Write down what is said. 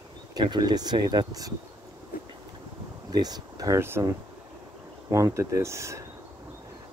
Can't really say that this person wanted this.